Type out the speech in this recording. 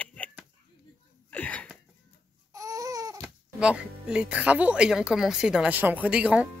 Bon, les travaux ayant commencé dans la chambre des grands,